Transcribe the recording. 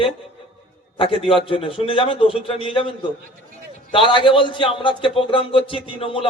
তাকে দেওয়ার জন্য। শুনে যাবেন তো, ওষুধটা নিয়ে যাবেন তো? তার আগে বলছি, আমরা আজকে প্রোগ্রাম করছি তৃণমূল।